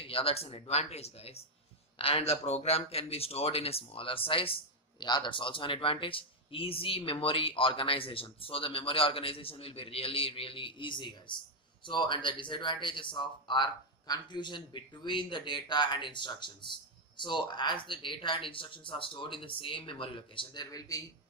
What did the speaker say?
Yeah, that's an advantage, guys. And the program can be stored in a smaller size. Yeah, that's also an advantage. Easy memory organization. So the memory organization will be really, really easy, guys. So, and the disadvantages of are confusion between the data and instructions. So as the data and instructions are stored in the same memory location, there will be